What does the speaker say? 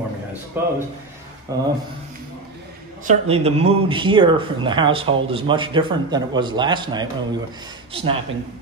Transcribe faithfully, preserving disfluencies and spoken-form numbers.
Me, I suppose. Uh, certainly the mood here in the household is much different than it was last night when we were snapping.